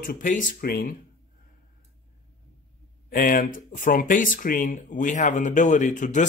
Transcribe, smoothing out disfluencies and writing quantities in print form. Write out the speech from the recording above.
To pay screen, and from pay screen we have an ability to